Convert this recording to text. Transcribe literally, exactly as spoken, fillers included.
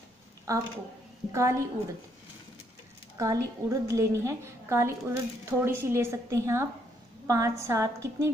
आपको काली उड़द काली उड़द लेनी है। काली उड़द थोड़ी सी ले सकते हैं आप, पाँच सात कितनी।